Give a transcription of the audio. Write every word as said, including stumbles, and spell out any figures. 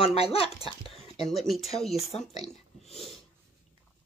On my laptop. And let me tell you something.